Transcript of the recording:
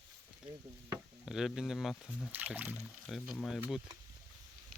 Риби нема, та ну, риби нема. Риба має бути.